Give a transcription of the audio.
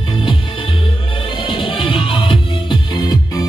(no speech)